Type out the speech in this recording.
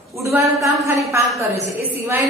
ઉડવાનું કામ ખાલી પાંખ કરે છે, એ સિવાય.